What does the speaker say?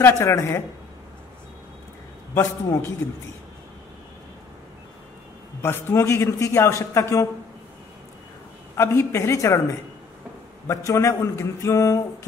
दूसरा चरण है वस्तुओं की गिनती। वस्तुओं की गिनती की आवश्यकता क्यों? अभी पहले चरण में बच्चों ने उन गिनतियों के